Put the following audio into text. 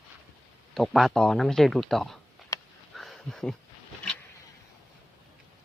ตกปลาต่อนะไม่ใช่ดูต่อ